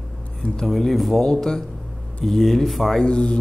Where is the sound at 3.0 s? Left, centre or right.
Left.